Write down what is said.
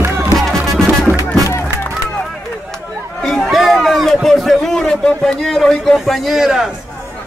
Y ténganlo por seguro, compañeros y compañeras.